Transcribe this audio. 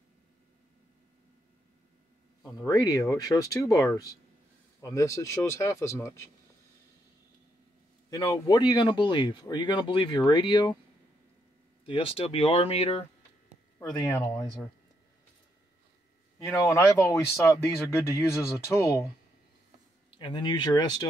On the radio, it shows 2 bars. On this, it shows half as much. You know, what are you going to believe? Are you going to believe your radio, the SWR meter, or the analyzer? You know, and I've always thought these are good to use as a tool, and then use your